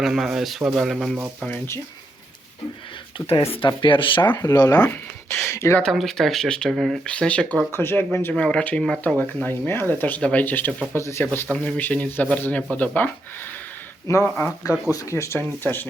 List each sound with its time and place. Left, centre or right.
0.0 s speech: centre
3.2 s speech: left
4.5 s speech: left
4.9 s speech: left
5.8 s speech: centre
7.0 s speech: centre
7.7 s speech: left
8.4 s speech: centre
9.1 s speech: left
11.5 s speech: centre
14.3 s speech: left
14.9 s speech: left
15.4 s speech: left